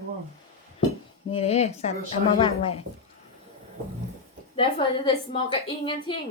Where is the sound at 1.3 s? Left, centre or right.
Left.